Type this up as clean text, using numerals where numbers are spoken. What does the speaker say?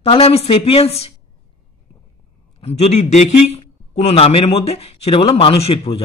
তাহলে আমি সেপিয়েন্স যদি দেখি কোনো নামের মধ্যে, সেটা বলো মানুষের প্রজাতি।